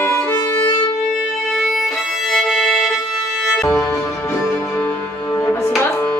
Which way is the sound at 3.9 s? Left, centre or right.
Left.